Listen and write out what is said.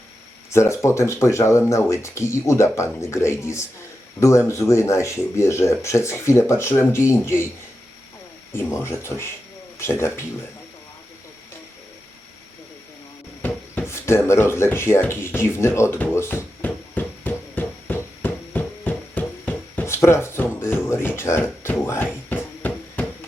Zaraz potem spojrzałem na łydki i uda panny Gradis. Byłem zły na siebie, że przez chwilę patrzyłem gdzie indziej i może coś przegapiłem. Wtem rozległ się jakiś dziwny odgłos. Sprawcą był Richard White.